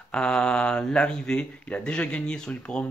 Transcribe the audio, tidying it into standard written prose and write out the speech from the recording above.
à l'arrivée. Il a déjà gagné sur l'hippodrome.